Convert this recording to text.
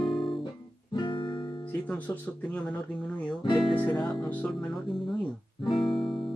Si este es un sol sostenido menor disminuido, este será un sol menor disminuido.